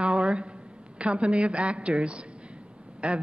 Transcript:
Our company of actors.